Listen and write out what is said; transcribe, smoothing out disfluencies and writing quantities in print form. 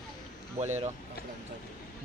Bolero.